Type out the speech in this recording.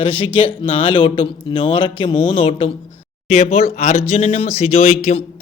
ഋഷിക്ക് 4 വോട്ടും നോറയ്ക്ക് 3 വോട്ടും കിട്ടിയപ്പോൾ അർജുനനും സിജോയ്ക്കും